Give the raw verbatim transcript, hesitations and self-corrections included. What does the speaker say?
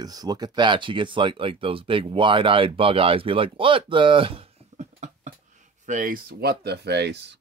Look at that. She gets like, like those big wide-eyed bug eyes. Be like, what the face? What the face?